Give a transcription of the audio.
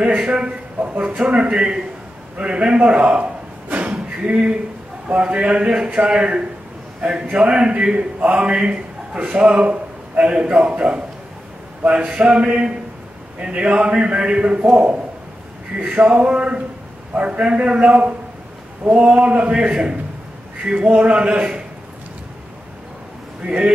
Precious opportunity to remember her. She was the eldest child and joined the army to serve as a doctor. While serving in the Army Medical Corps, she showered her tender love to all the patients. She more or less behaved.